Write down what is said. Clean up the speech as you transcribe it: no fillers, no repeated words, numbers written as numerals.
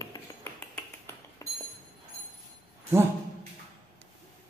Hah?